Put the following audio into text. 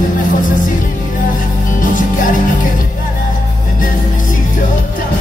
Mejor sensibilidad, mucho cariño que regalar, te necesito.